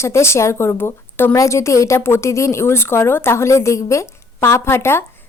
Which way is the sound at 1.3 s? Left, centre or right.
Left.